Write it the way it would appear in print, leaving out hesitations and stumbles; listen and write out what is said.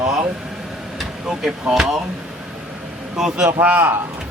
อง ตู้เก็บของ ตู้เสื้อผ้า